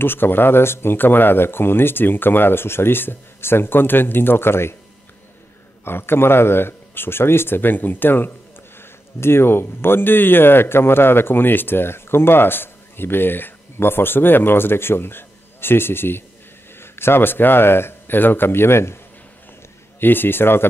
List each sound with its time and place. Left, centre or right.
0.0 s speech: left
5.9 s speech: left
20.0 s speech: left